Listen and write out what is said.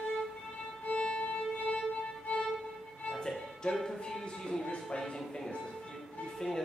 That's it. Don't confuse using your wrist by using fingers. Your fingers.